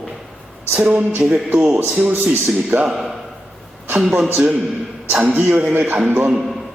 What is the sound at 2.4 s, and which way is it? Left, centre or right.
Speech, right.